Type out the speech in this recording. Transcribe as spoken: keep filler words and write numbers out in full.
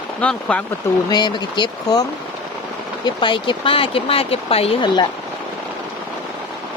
นอนขวางประตูแม่แม่ก็เก็บของ เก็บไปเก็บมาเก็บมาเก็บไปอยู่หั่นละ